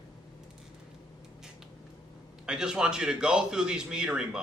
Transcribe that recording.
I just want you to go through these metering modes.